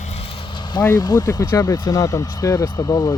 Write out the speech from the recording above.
Має бути хоча б ціна там 400 доларів.